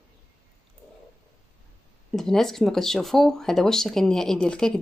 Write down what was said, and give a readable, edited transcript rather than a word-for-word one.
البنات كما كتشوفوا هذا هو الشكل النهائي ديال الكيك.